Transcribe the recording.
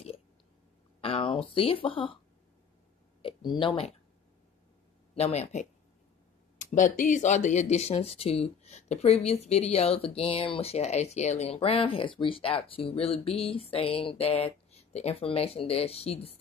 Yet. I don't see it for her. No, ma'am. No, ma'am, Peggy. But these are the additions to the previous videos. Again, Michelle ATLien Brown has reached out to Really B, saying that the information that she